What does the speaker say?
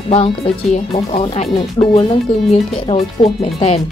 បងក៏ដូចជាបងប្អូនអាចនឹងដួលនឹងគឺមានភាគរយខ្ពស់មែនទែន។